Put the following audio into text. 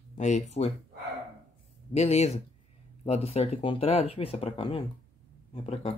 Aí, foi. Beleza. Lado certo encontrado. Deixa eu ver se é pra cá mesmo. É pra cá.